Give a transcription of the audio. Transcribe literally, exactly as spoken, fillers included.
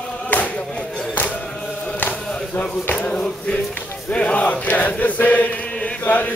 जब रिहा कैद से। कर।